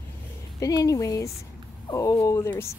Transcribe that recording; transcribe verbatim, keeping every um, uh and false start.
But anyways, oh, there's